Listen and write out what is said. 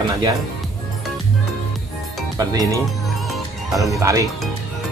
Aja seperti ini, lalu ditarik.